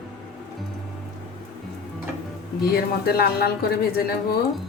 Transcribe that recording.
ঘিয়ের মধ্যে লাল লাল করে ভেজে নেব।